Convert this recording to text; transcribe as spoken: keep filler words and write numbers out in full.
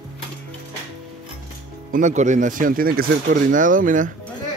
Una coordinación, tiene que ser coordinado, mira.